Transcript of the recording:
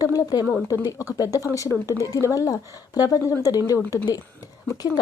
కుటుంబంలో ప్రేమ ఉంటుంది. ఒక పెద్ద ఫంక్షన్ ఉంటుంది. దీనివల్ల ప్రపంచంతో నిండి ఉంటుంది. ముఖ్యంగా.